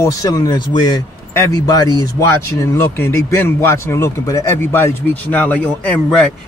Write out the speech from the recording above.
Four cylinders where everybody is watching and looking. They've been watching and looking, but everybody's reaching out like, yo, MREC.